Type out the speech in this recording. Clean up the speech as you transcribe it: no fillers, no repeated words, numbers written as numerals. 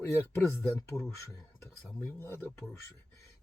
Як президент порушує, так само і влада порушує.